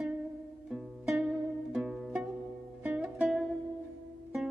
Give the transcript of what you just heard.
(no speech)